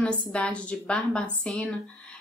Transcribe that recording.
Na cidade de Barbacena.